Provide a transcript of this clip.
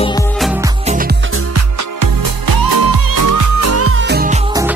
(no speech)